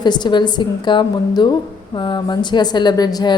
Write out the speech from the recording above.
Festivals ఇంకా ముందు మంచిగా సెలబ్రేట్ చేయాలి.